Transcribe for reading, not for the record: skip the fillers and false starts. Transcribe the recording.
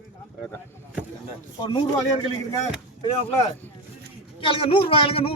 ஒரு 100 ரூபாய் கழிக்கிறீங்க ஐயா. கேளுங்க, 100 ரூபாய் கேளுங்க. 100.